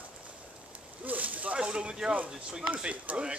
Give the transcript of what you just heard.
Just like hold on with your arms and swing your feet across.